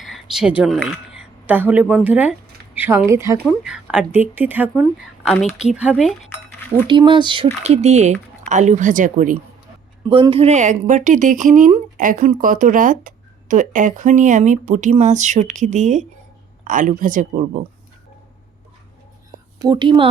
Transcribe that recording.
সেজন্যই। তাহলে বন্ধুরা সঙ্গে থাকুন আর দেখতে থাকুন আমি কিভাবে পুঁটি মাছ শুটকি দিয়ে আলু ভাজা করি। বন্ধুরা একবারটি দেখে নিন এখন কত রাত। তো এখনই আমি পুঁটি মাছ শুটকি দিয়ে আলু ভাজা করব। পুঁটি মাছ।